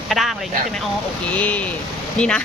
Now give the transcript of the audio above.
กระด้างอะไรอย่างเงี้ยใช่ไหมอ๋อโอเค นี่นะ